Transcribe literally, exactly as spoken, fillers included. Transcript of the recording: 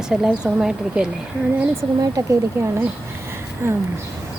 എല്ലാവരും സുഖമായിട്ടിരിക്കുകയല്ലേ? ആ, ഞാനും സുഖമായിട്ടൊക്കെ ഇരിക്കുകയാണ്. ആ.